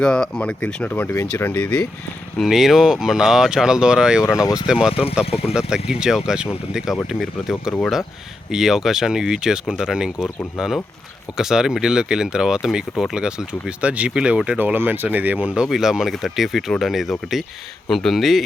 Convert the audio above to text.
మనకు తెలిసినటువంటి వెంచర్ అండి ఇది. నేను నా ఛానల్ ద్వారా ఎవరైనా వస్తే మాత్రం తప్పకుండా తగ్గించే అవకాశం ఉంటుంది. కాబట్టి మీరు ప్రతి ఒక్కరు కూడా ఈ అవకాశాన్ని యూజ్ చేసుకుంటారని నేను కోరుకుంటున్నాను. ఒక్కసారి మిడిల్లోకి వెళ్ళిన తర్వాత మీకు టోటల్గా అసలు చూపిస్తా. జీపీ లేఅవుటే, డెవలప్మెంట్స్ అనేది ఏముండవు. ఇలా మనకి 30 ఫీట్ రోడ్ అనేది ఒకటి ఉంటుంది.